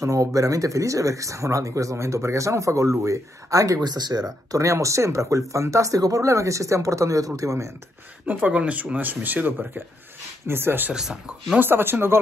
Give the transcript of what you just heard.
Sono veramente felice perché Cristiano Ronaldo in questo momento, perché se non fa gol lui, anche questa sera, torniamo sempre a quel fantastico problema che ci stiamo portando dietro ultimamente. Non fa gol nessuno, adesso mi siedo perché inizio a essere stanco. Non sta facendo gol.